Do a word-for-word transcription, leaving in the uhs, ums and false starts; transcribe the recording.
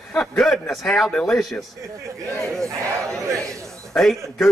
Goodness, how delicious. Goodness, how delicious. Eating good.